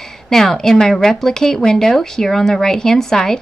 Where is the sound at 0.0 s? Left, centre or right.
Centre.